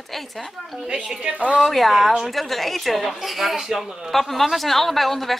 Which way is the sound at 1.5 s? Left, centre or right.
Centre.